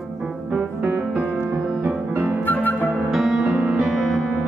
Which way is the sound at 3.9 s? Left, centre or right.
Centre.